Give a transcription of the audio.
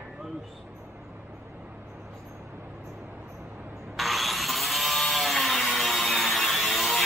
Close.